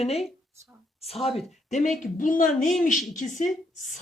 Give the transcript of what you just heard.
Ne? Sabit. Demek ki bunlar neymiş ikisi?